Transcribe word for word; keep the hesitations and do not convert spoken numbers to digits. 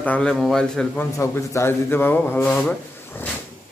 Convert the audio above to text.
তাহলে mobile, cellphone সব কিছু চার্জ দিতে পারবো ভালোভাবে।